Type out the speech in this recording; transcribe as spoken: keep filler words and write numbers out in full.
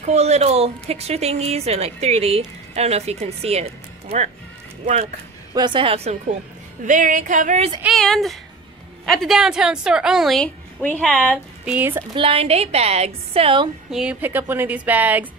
Cool little picture thingies. They're like three D. I don't know if you can see it. Work, work. We also have some cool variant covers, and at the downtown store only, we have these blind date bags. So you pick up one of these bags.